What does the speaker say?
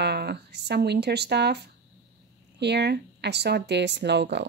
Some winter stuff. Here, I saw this logo.